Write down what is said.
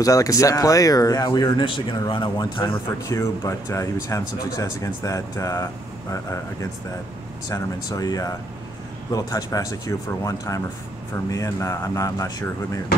Was that like a set play or? Yeah, we were initially going to run a one-timer for Cube, but he was having some success against that centerman, so he little touch pass to Cube for a one-timer for me, and I'm not sure who maybe.